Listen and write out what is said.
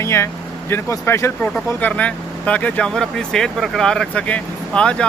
हैं जिनको special protocol करना है ताकि जानवर अपनी सेहत बरकरार रख सकें। आज।